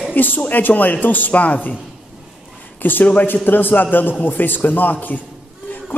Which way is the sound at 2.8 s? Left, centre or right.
Left.